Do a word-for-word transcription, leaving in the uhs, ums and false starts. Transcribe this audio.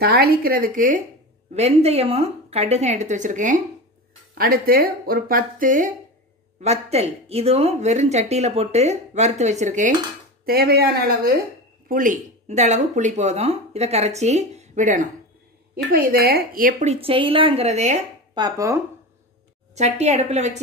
தாளிக்கிறதுக்கு வெந்தயமும் கடுகும் எடுத்து வச்சுருக்கேன். அடுத்து ஒரு பத்து வத்தல், இதுவும் வெறும் சட்டியில் போட்டு வறுத்து வச்சுருக்கேன். தேவையான அளவு புளி, இந்த அளவு புளி போதும். இதை கரைச்சி விடணும். இப்போ இதை எப்படி செய்யலாங்கிறதே பார்ப்போம். சட்டி அடுப்பில் வச்சு.